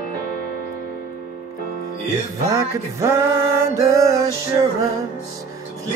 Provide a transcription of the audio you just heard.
If I could find assurance.